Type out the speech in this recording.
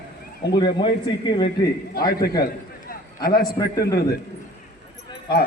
உங்களுடைய முயற்சிக்கு வெற்றி, வாழ்த்துக்கள். அதான் ஸ்ப்ரெட்டுன்றது.